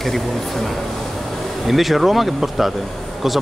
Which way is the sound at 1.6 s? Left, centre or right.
Centre.